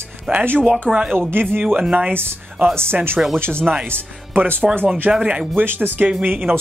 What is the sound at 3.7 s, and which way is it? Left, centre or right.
Speech, centre.